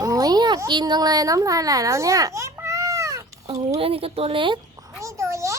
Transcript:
โอ้ยอยากกินจังเลยน้ำลายไหลแล้วเนี่ย โอ้ยอันนี้ก็ตัวเล็ก นี่ตัวเล็ก